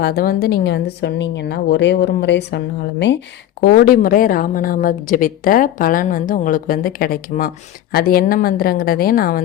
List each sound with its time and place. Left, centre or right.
0.0 s a woman's voice: left